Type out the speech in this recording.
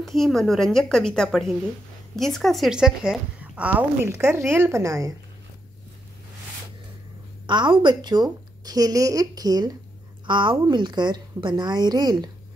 ही मनोरंजक कविता पढ़ेंगे जिसका शीर्षक है आओ मिलकर रेल बनाएं। आओ बच्चों खेले एक खेल, आओ मिलकर बनाएं रेल।